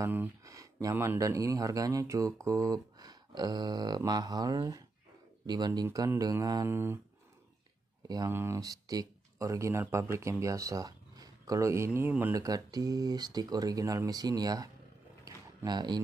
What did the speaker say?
Nyaman, dan ini harganya cukup mahal dibandingkan dengan yang stick original pabrik yang biasa. Kalau ini mendekati stick original mesin ya. Nah, ini.